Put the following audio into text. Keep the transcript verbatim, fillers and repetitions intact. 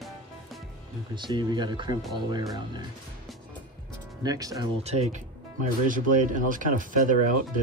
You can see we got a crimp all the way around there. Next, I will take my razor blade and I'll just kind of feather out the